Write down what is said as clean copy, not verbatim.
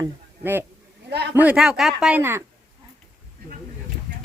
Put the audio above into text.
และ มื้อเท่ากลับไปน่ะ